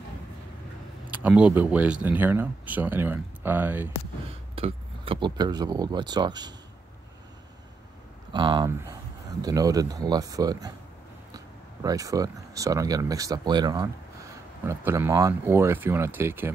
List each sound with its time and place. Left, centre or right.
1.1 s speech: centre
4.6 s speech: right
8.3 s speech: centre